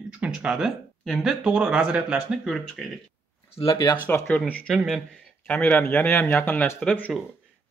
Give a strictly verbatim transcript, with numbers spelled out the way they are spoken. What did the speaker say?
Uch kun chiqadi. Endi to'g'ri razryadlashni ko'rib chiqaylik. Sizlarga yaxshiroq ko'rinishi uchun men kamerani yana ham yaqinlashtirib, shu.